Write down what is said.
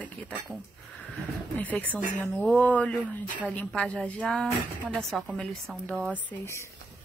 Aqui tá com uma infecçãozinha no olho, a gente vai limpar já já. Olha só como eles são dóceis.